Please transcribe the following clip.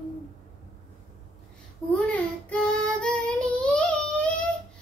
உனக்காக நீ.